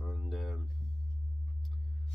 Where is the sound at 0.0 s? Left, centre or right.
Centre.